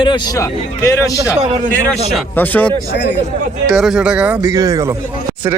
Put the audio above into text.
1300, 1300, 1300। দর্শক, 1300 টাকা বিক্রি হয়ে গেল।